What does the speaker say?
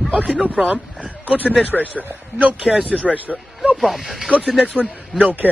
Okay, no problem. Go to the next register. No cash this register. No problem. Go to the next one. No cash.